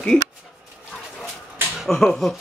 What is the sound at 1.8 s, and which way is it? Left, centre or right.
Speech, centre.